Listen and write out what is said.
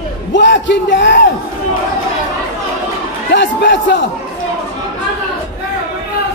Working there. That's better.